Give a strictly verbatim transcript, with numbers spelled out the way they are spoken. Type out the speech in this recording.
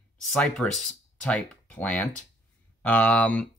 cypress type plant. Um,